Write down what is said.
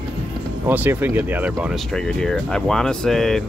We'll see if we can get the other bonus triggered here. I want to say